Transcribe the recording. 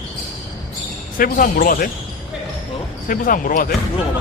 세부사항 물어봐도 돼? 어? 세부사항 물어봐도 돼? 물어봐봐.